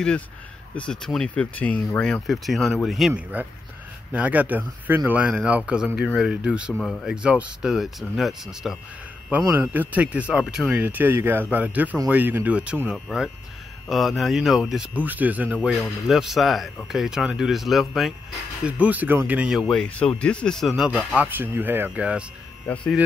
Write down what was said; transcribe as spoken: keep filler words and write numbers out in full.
This? This is twenty fifteen Ram fifteen hundred with a Hemi, right? Now I got the fender lining off 'cause I'm getting ready to do some, uh, exhaust studs and nuts and stuff. But I wanna take this opportunity to tell you guys about a different way you can do a tune-up, right? Uh, now, you know, this booster is in the way on the left side, okay? Trying to do this left bank, this booster gonna get in your way. So this is another option you have, guys. Y'all see this?